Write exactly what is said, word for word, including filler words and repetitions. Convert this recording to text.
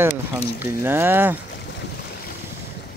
Alhamdulillah.